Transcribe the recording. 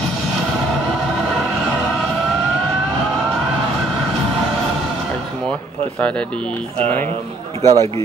Hai semua, kita ada di mana ini? Kita lagi.